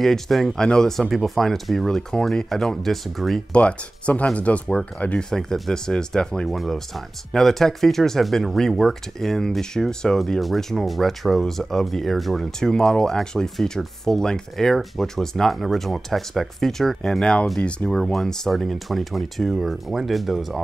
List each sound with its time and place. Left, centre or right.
0.0 s speech: centre
3.5 s speech: centre